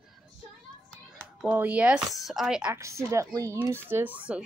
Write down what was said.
Well, yes, I accidentally used this, so.